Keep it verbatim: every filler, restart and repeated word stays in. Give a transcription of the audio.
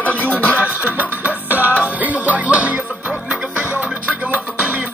You West side. Ain't nobody love me as a broke nigga. Finger on the trigger, Lord forgive me.